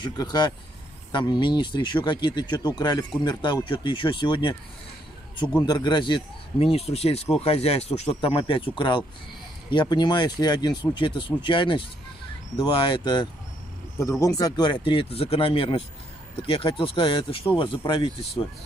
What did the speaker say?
ЖКХ, там министры еще какие-то что-то украли в Кумертау, что-то еще. Сегодня Цугундер грозит министру сельского хозяйства, что-то там опять украл. Я понимаю, если один случай это случайность, два это по-другому, как говорят, три это закономерность. Так я хотел сказать, это что у вас за правительство?